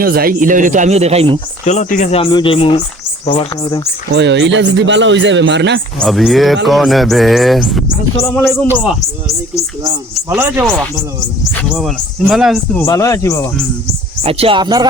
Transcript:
যাই, ইলা অইলে তো আমিও দেখাইমু। চলো, ঠিক আছে, আমিও যাইমু বাবার সাথে। ওই, ওই, ইলা যদি ভালা অই যায় বেমার না? अब ये कौन है बे? আসসালামু আলাইকুম বাবা। ওয়ালাইকুম সালাম। ভালো আছো বাবা? ভালো, ভালো। বাবা ভালো। তুমি ভালো আছো তো বাবা? ভালো আছি বাবা। আচ্ছা, আপনার